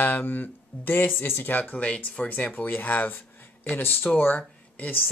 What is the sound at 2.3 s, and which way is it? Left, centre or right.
Speech, left.